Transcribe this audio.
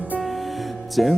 จะ